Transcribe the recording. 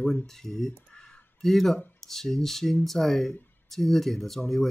问题。第一个，行星在近日点的重力位。